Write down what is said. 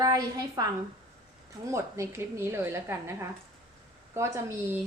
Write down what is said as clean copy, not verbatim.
ไล่ให้ฟัง ทั้งหมดในคลิปนี้เลยแล้วกันนะคะ ก็จะมี